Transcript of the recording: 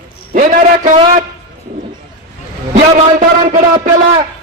येणाऱ्या काळात या मालदारांकडे आपल्याला.